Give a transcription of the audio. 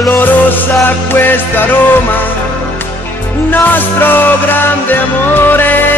Rossa questa Roma, nostro grande amore.